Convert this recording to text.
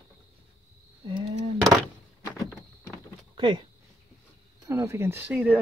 And okay, I don't know if you can see that.